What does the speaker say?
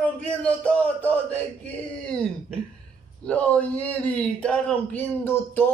Rompiendo todo, Toteking. No, Yeri, está rompiendo todo.